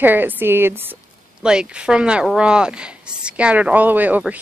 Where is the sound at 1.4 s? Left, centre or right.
Centre.